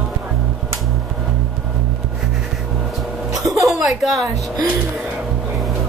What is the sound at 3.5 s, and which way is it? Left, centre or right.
Music, centre.